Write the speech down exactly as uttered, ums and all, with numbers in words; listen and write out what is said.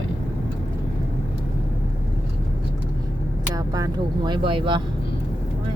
เจ้าปานถูกหวยบ่อยบ่ อืม